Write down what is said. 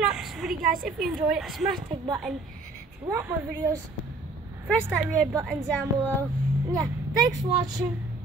This video, guys. If you enjoyed it, smash that button. If you want more videos, press that red button down below. And yeah, thanks for watching.